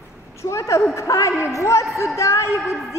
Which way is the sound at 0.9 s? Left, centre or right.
Left.